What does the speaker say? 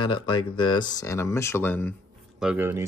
At it like this, and a Michelin logo, and you